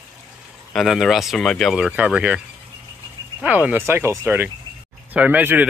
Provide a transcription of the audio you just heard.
And then the rest of them might be able to recover here. Oh, and the cycle's starting. So I measured it